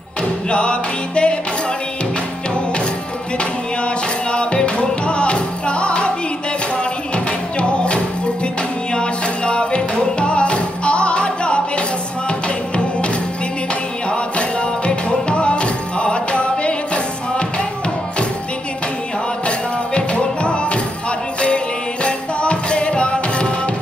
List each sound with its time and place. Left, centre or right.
0.5 s music: left
3.3 s music: left
7.5 s music: left
14.1 s music: left
19.4 s music: left
22.0 s music: left